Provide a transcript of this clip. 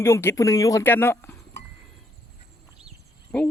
อยู่อังกฤษ ผู้หนึ่งอยู่ขอนแก่นเนาะ โอ้